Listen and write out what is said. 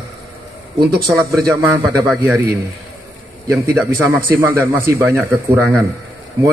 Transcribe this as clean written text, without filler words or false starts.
Untuk sholat berjamaah pada pagi hari ini yang tidak bisa maksimal dan masih banyak kekurangan. Mohon.